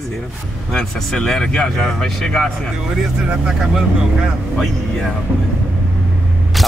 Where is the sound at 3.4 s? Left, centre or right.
Centre.